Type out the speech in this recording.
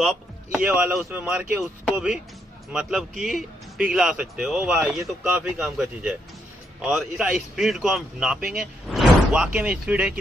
तो आप ये वाला उसमें मार के उसको भी मतलब कि पिघला सकते हो। भाई ये तो काफी काम का चीज है। और इसका स्पीड को हम नापेंगे, वाकई में स्पीड है।